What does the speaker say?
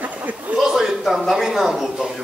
Hazajöttem, de még nem voltam jó.